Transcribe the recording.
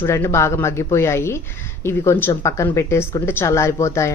చూడండి, బాగా మగ్గిపోయాయి. ఇవి కొంచెం పక్కన పెట్టేసుకుంటే చల్లారిపోతాయి.